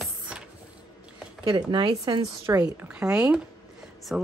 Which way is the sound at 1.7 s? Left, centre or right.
Centre.